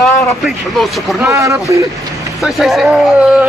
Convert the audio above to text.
يا ربي. الماء والسكر. يا ربي. سي سي سي.